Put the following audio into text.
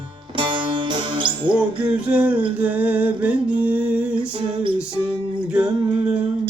O güzel de beni sevsin gönlüm.